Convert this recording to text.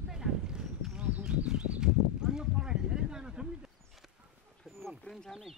अनि यो पकाइ धेरै जान छौँ नि।